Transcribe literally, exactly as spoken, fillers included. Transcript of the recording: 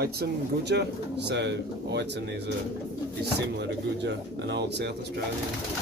Eitzen Gudja. So Eitzen is a is similar to Gudja, an old South Australian.